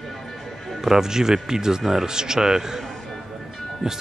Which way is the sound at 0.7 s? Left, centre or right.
Centre.